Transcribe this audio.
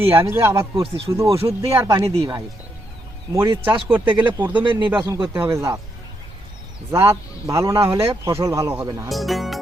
আমি যে আবাদ করছি শুধু ওষুধ দিই আর পানি দিই ভাই। মরিচ চাষ করতে গেলে প্রথমে নির্বাচন করতে হবে জাত। জাত ভালো না হলে ফসল ভালো হবে না।